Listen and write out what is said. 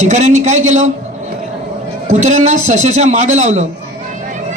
शिकाऱ्यांनी काय केलं? कुत्र्यांना सशाच्या मागं लावलं.